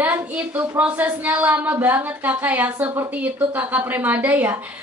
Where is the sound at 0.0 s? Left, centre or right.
Centre.